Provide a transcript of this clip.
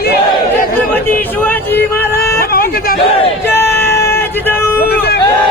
Chhatrapati Shivaji Maharaj, Jai Jijau.